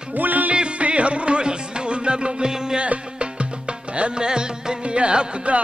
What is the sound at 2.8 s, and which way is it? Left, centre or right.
Music, right.